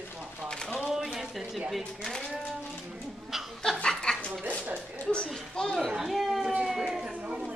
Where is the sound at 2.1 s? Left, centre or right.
Centre.